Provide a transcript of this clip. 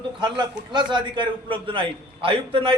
खाल्ला कुठलाच अधिकारी उपलब्ध नाही, आयुक्त नाही.